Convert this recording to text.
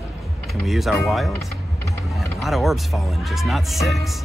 Can we use our wild? Man, a lot of orbs falling, just not 6.